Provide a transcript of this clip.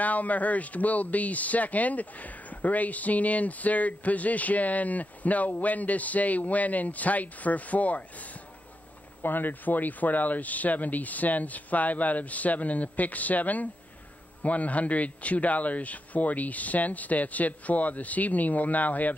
Almahurst will be second. Racing in third position, No When to Say When, and tight for fourth. $444.70, 5 out of 7 in the pick 7. $102.40. That's it for this evening. We'll now have